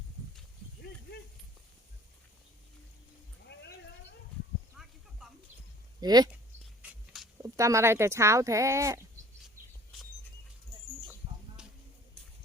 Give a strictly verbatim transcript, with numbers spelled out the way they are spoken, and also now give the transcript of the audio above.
เอ๊ะ ตำอะไรแต่เช้าแท้